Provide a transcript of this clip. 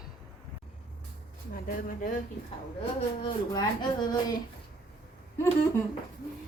มาเด้อ มาเด้อ กินข้าวเด้อ ลูกหลานเอ้ย